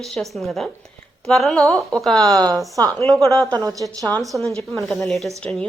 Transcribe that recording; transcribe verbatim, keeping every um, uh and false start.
చేస్తుంది కదా, త్వరలో ఒక సాంగ్లో కూడా తను వచ్చే ఛాన్స్ ఉందని చెప్పి మనకు లేటెస్ట్ న్యూస్.